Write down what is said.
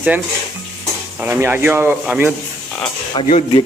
আর আমি আগেও।